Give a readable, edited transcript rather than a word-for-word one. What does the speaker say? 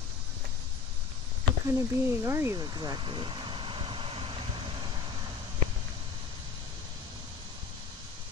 What kind of being are you exactly?